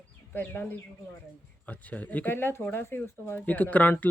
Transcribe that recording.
پہلاں دی بیمار ہاں جی۔ اچھا، اک پہلاں تھوڑا سی، اس توں بعد زیادہ۔ اک کرنٹ۔